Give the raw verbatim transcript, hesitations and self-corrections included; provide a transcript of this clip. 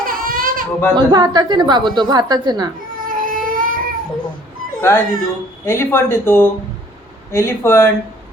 हो, भात आहे ना? मग भाताच आहे ना बाबा, तो भाताच आहे ना. काय दिदू, एलिफंट येतो, एलिफंट.